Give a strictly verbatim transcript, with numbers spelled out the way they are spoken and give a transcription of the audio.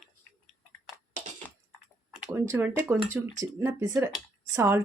కొంచెం అంటే కొంచెం చిన్న పిసర సాల్ట్.